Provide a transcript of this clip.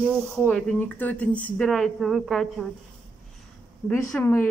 Не уходит, и никто это не собирается выкачивать. Дышим мы.